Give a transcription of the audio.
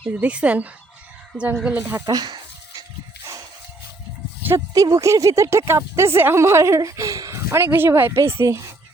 এই যে দেখছেন জঙ্গলে ঢাকা। সত্যি বুকের ভিতরটা কাঁপতেছে আমার, অনেক বেশি ভয় পেয়েছি।